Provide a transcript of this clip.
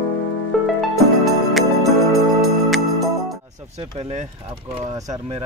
सबसे पहले आपको सर मेरा।